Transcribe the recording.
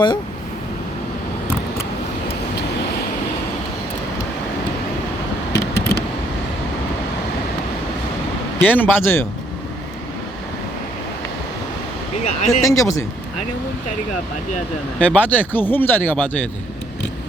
봐요. 얘는 맞아요. 그러니까 안에 땡겨보세요. 안에 홈 자리가 맞아야 하잖아요. 네, 맞아요. 그 홈 자리가 맞아야 돼.